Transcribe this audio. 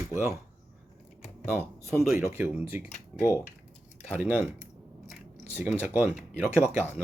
움직이고요. 손도 이렇게 움직이고 다리는 지금 제 건 이렇게밖에 안.